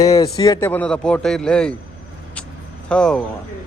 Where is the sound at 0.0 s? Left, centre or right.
Centre.